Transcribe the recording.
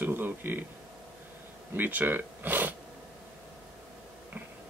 Too low key. Let me check.